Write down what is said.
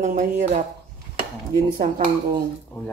Ng mahirap. Ginisang kangkong.